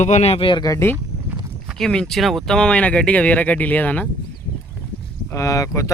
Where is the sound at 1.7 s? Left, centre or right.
Centre; by 4.0 s left.